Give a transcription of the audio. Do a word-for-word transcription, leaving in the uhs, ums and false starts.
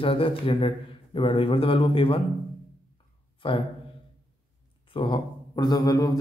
Are there three hundred divided by what is the value of A one? five. So how, what is the value of